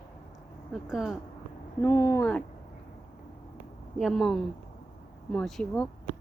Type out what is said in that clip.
แล้วก็ นวด ยาหม่อง หมอชีวก